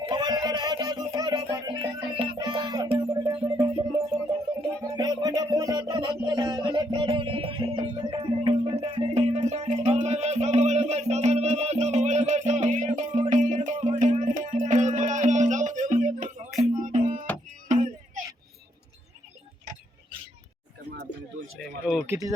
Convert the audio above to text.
हो, किती?